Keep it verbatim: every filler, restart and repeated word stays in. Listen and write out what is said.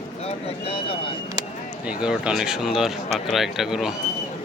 এই গরুটা অনেক সুন্দর, পাকড়া একটা গরু।